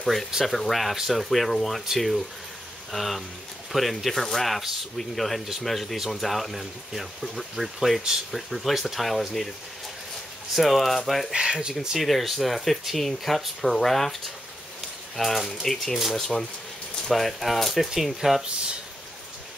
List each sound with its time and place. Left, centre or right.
0.0 s speech: centre
10.5 s speech: centre
11.3 s speech: right
12.0 s speech: centre